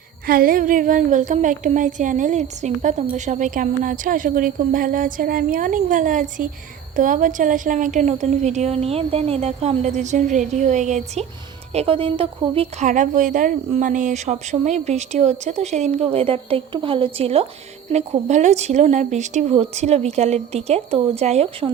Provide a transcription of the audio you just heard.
Hello everyone, welcome back to my channel, it's Rimpa. তোমরা সবাই কেমন আছো? আশা করি খুব ভালো আছো আর আমি অনেক ভালো আছি। তো আবার চলে আসলাম একটা নতুন ভিডিও নিয়ে। দেন এই দেখো আমরা দুজন রেডি হয়ে গেছি। একদিন তো খুবই খারাপ ওয়েদার, মানে সব সময় বৃষ্টি হচ্ছে। তো সেদিনকে ওয়েদারটা একটু ভালো ছিল, মানে খুব ভালো ছিল না, বৃষ্টি হচ্ছিলো বিকালের দিকে। তো যাই হোক।